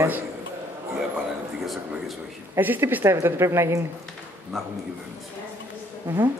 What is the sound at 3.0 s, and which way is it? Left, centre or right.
Speech, right.